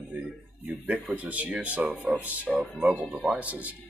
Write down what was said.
The ubiquitous use of mobile devices.